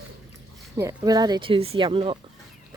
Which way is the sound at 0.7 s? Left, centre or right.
Centre.